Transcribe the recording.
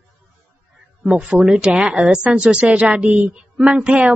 Một phụ nữ trẻ ở San Jose ra đi, mang theo.